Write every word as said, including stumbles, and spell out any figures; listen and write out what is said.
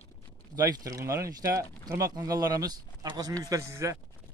Zayıftır bunların. İşte kırma kangallarımız. Arkasını göster size.